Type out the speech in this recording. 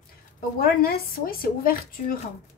Awareness, oui, c'est ouverture.